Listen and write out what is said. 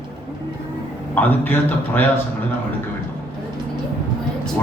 அதுக்கேற்ற பிரயாசங்களை நாம் எடுக்க வேண்டும்.